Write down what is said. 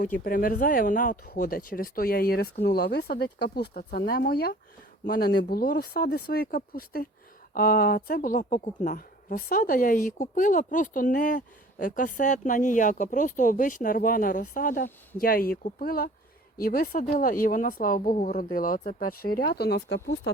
Примерзає, вона відходить. Через то я її рискнула висадити. Капуста це не моя. У мене не було розсади своєї капусти. А це була покупна розсада, я її купила, просто не касетна ніяка, просто обична рвана розсада. Я її купила і висадила, і вона, слава Богу, вродила. Оце перший ряд, у нас капуста.